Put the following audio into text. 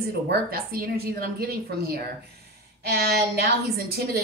To work. That's the energy that I'm getting from here. And now he's intimidated.